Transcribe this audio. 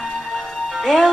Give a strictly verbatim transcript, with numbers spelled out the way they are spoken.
There.